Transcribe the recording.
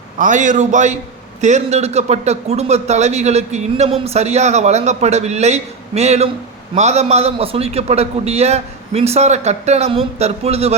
1000 ரூபாய் தேர்ந்தெடுக்கப்பட்ட குடும்ப தலைவிகளுக்கு இன்னமும் சரியாக வழங்கப்படவில்லை. மேலும் மாதம் மாதம் வசூலிக்கப்படக்கூடிய மின்சார கட்டணமும் தற்பொழுது.